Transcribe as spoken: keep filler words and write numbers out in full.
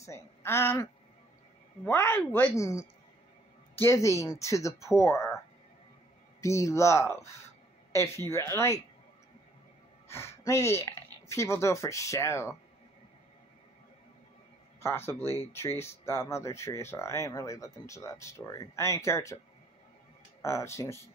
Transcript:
Um, why wouldn't giving to the poor be love? If you, like, maybe people do it for show. Possibly Teresa, uh, Mother Teresa. I ain't really looking into that story. I ain't care to. Uh, it seems